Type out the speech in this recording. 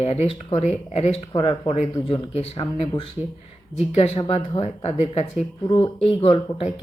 Arrest করে। Arrest করার পরে দুজনকে সামনে বসিয়ে জিজ্ঞাসাবাদ হয়। তাদের কাছে পুরো এই গল্পটাই।